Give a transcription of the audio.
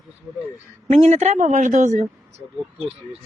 Мені не треба ваш дозвіл. Це блокпост.